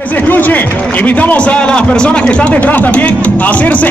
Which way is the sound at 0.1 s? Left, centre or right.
Left.